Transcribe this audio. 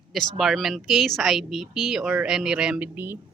Disbarment case sa IBP or any remedy?